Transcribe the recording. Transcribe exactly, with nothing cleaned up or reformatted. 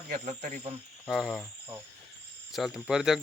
घेतलं तरी पण. हा हा. हो. चालतं, परत.